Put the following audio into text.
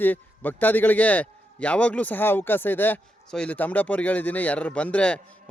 ಭಕ್ತಾದಿಗಳಿಗೆ ಯಾವಾಗಲೂ ಸಹ ಅವಕಾಶ ಇದೆ. ಸೊ ಇಲ್ಲಿ ತಮ್ಮಡಪ್ಪ ಅವ್ರಿಗೆ ಹೇಳಿದ್ದೀನಿ, ಯಾರು ಬಂದರೆ.